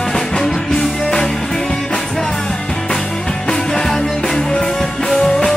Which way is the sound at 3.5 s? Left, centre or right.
Centre.